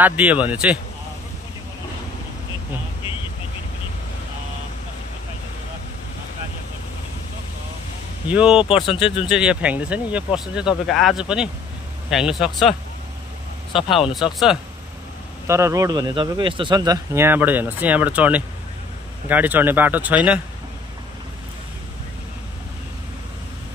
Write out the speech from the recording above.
साथ दियो भने चाहिँ यो पर्सन चाहिँ जुन चाहिँ यहाँ फ्याँक्दैछ नि, यो पर्सन चाहिँ तपाईँको आज पनि फ्याँक्नु सक्छ, सफा हुन सक्छ। तर रोड भने तपाईँको यस्तो छ नि त, यहाँबाट हेर्नुहोस्, यहाँबाट चढ्ने गाडी चढ्ने बाटो छैन।